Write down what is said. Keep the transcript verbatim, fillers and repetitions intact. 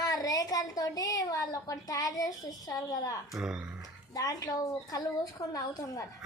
రేఖలతోటి వాళ్ళు ఒకటి తయారు చేసి ఇస్తారు కదా, దాంట్లో కళ్ళు మూసుకొని తాగుతాం కదా.